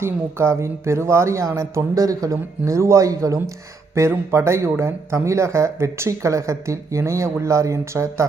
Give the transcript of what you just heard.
அதிமுகவின் பெருவாரியான தொண்டர்களும் நிர்வாகிகளும் பெரும் படையுடன் தமிழக வெற்றிக் கழகத்தில் இணைய உள்ளார் என்ற.